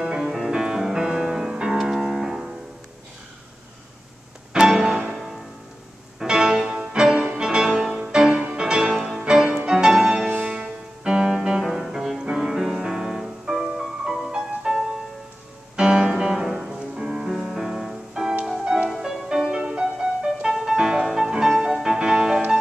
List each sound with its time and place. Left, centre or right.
0.0 s music: centre
4.6 s music: centre
8.9 s music: centre
9.2 s music: centre
20.5 s music: centre